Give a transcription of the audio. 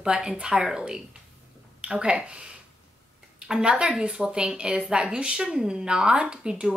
Butt entirely. Okay. Another useful thing is that you should not be doing